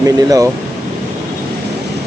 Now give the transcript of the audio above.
Nila oh.